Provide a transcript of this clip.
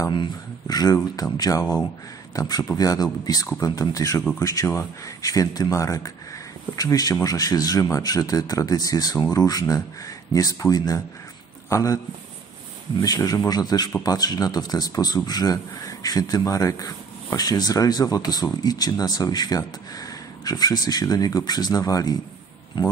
Tam żył, tam działał, tam przepowiadał, był biskupem tamtejszego kościoła święty Marek. Oczywiście można się zrzymać, że te tradycje są różne, niespójne, ale myślę, że można też popatrzeć na to w ten sposób, że święty Marek właśnie zrealizował to słowo: idźcie na cały świat, że wszyscy się do niego przyznawali.